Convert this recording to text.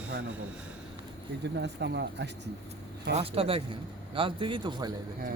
ভয়ানক অবস্থা। এই জন্য আজকে আমরা আসছি। গাছটা দেখেন, গাছ দেখেই তো ভয় লাগে। হ্যাঁ।